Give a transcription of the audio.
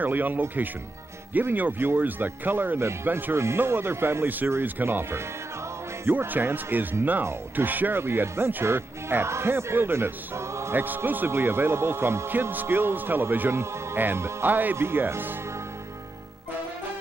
On location, giving your viewers the color and adventure no other family series can offer. Your chance is now to share the adventure at Camp Wilderness, exclusively available from Kids Skills Television and IBS.